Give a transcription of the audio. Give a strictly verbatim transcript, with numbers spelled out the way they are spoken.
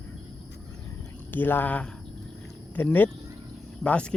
กีฬา เทนนิส บาสเก